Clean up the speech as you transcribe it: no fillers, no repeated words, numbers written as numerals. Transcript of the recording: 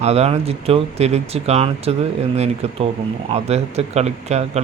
അതാണ് ജിറ്റോ തെളിച്ച് കാണിച്ചത് എന്ന് എനിക്ക് തോന്നുന്നു. അദ്ദേഹത്തെ.